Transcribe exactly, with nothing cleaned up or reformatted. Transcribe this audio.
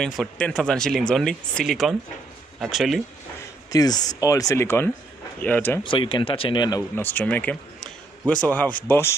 For ten thousand shillings only, silicone. Actually, this is all silicone yote, so you can touch anywhere na, na usichomeke. We also have Bosch.